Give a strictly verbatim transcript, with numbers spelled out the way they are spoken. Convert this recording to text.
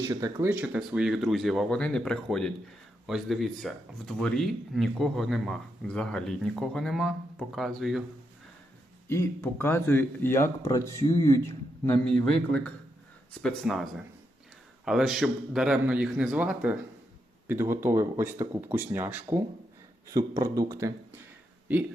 Кличете, кличете своїх друзів, а вони не приходять. Ось дивіться, в дворі нікого нема. Взагалі нікого нема, показую. І показую, як працюють на мій виклик спецнази. Але щоб даремно їх не звати, підготовив ось таку вкусняшку, субпродукти. І